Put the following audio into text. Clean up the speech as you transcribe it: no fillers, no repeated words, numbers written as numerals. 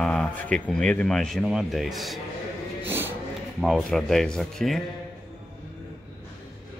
Fiquei com medo, imagina uma 10. Uma outra 10 aqui.